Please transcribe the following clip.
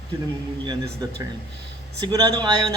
Kinamumuhian is the term. Siguradong ayaw na.